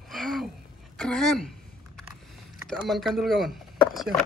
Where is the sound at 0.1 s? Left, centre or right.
Centre.